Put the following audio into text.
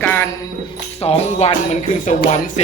กัน 2 วันมันขึ้นสวรรค์